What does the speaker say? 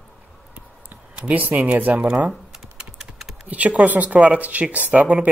Biz nə edəcəm bunu? 2 kosinus kvadrat 2x da bunu.